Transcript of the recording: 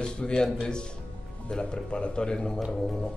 Estudiantes de la preparatoria número 1.